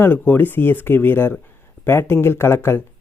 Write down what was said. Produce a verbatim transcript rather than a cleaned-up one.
நாலு கோடி சிஎஸ்கே வீரர். பேட்டிங்கில் கலக்கல்.